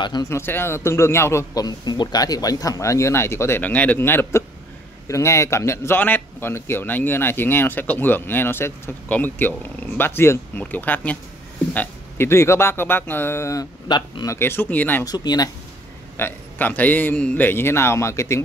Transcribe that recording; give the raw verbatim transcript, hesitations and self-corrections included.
Nó sẽ tương đương nhau thôi. Còn một cái thì đánh thẳng ra như thế này thì có thể là nghe được ngay lập tức, thì là nghe cảm nhận rõ nét. Còn kiểu này như thế này thì nghe nó sẽ cộng hưởng, nghe nó sẽ có một kiểu bass riêng, một kiểu khác nhé. Đấy. Thì tùy các bác, các bác đặt cái sub như thế này hoặc sub như thế này. Đấy, cảm thấy để như thế nào mà cái tiếng.